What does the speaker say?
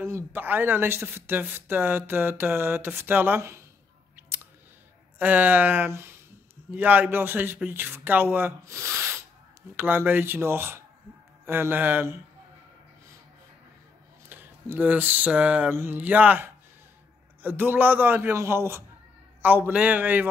Bijna niks te vertellen. Ja, ik ben nog steeds een beetje verkouden. Een klein beetje nog. En dus ja. Doe een blauw duimpje omhoog. Abonneer even.